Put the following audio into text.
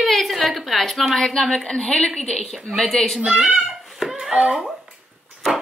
Weet een leuke prijs. Mama heeft namelijk een heel leuk ideetje met deze meloen. Oh.